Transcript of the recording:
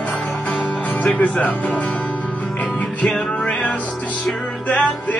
Check this out. And you can rest assured that